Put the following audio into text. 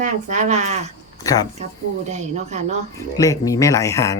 ร้างศาลา ครับ กับปู่ได้เนาะค่ะเนาะ เลขมีไม่หลายหาง